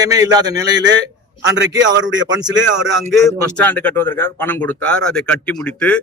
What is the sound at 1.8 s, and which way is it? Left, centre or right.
Speech, right.